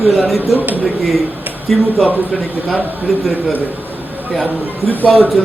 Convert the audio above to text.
அனைத்தும் இன்றைக்கு திமுக கூட்டணிக்கு தான் கிடைத்திருக்கிறது. அது குறிப்பாக சொல்ல.